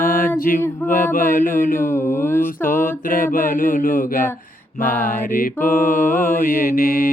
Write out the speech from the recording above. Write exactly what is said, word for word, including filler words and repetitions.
జిహ్వ బలులు స్తోత్ర బలులుగా మారిపోయెనే.